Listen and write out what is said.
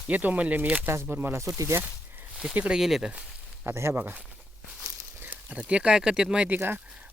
येतो म्हणले मी, एक तासभर मला सुट्टी द्या. ते तिकडे गेले. तर आता ह्या बघा, आता ते काय करतात माहिती का?